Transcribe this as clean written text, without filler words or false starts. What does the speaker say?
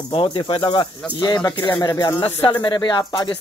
बहुत ही फायदा होगा। ये बकरियां मेरे भैया नस्ल मेरे भैया आप पाकिस्तान।